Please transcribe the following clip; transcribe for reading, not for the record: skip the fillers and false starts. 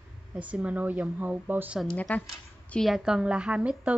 Đây, Shimano dòng hô Potion nha các anh. Chiều dài cần là 2m4.